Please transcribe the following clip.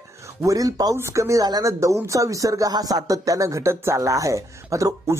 वरील पाऊस कमी झाल्यानं दौंडचा विसर्ग हा सातत्यानं घटत चालला आहे. मात्र.